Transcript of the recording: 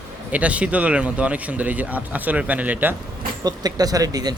এটা শীতলের মধ্যে অনেক সুন্দর। এই যে আঁচলের প্যানেল, এটা প্রত্যেকটা শাড়ির ডিজাইন।